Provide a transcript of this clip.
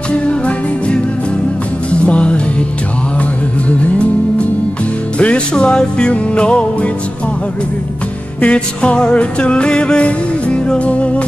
You, I need you. My darling, this life, you know it's hard. It's hard to live it all.